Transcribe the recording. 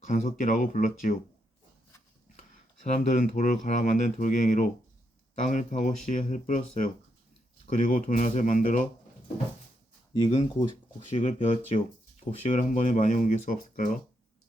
간석기라고 불렀지요. 사람들은 돌을 갈아 만든 돌갱이로 땅을 파고 씨앗을 뿌렸어요. 그리고 돌낫을 만들어 익은 곡식을 베었지요. 곡식을 한 번에 많이 옮길 수 없을까요?